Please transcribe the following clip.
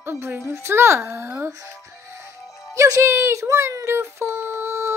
Yoshi's Wonderful.